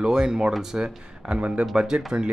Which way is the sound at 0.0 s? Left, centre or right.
Centre.